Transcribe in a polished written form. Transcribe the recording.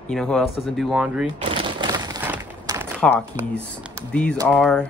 You know who else doesn't do laundry? Takis. These are